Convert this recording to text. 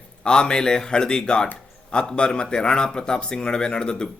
ಆಮೇಲೆ ಹಳದಿ ಘಾಟ್, ಅಕ್ಬರ್ ಮತ್ತೆ ರಾಣಾ ಪ್ರತಾಪ್ ಸಿಂಗ್ ನಡುವೆ ನಡೆದದ್ದು.